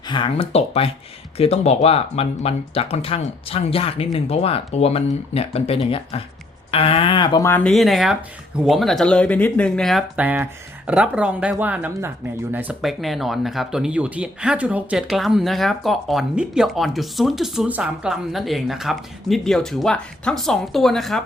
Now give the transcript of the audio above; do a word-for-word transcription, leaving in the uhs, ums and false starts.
หางมันตกไป คือต้องบอกว่ามันมันจะค่อนข้างชั่งยากนิดนึง เพราะว่าตัวมันเนี่ยมันเป็นอย่างเงี้ยอ่ะอ่าประมาณนี้นะครับ หัวมันอาจจะเลยไปนิดนึงนะครับ แต่รับรองได้ว่าน้ำหนักเนี่ยอยู่ในสเปคแน่นอนนะครับ ตัวนี้อยู่ที่ ห้าจุดหกเจ็ด กรัมนะครับ ก็อ่อนนิดเดียวอ่อนจุดศูนย์จุดศูนย์สาม กรัมนั่นเองนะครับ นิดเดียวถือว่าทั้ง สอง ตัวนะครับ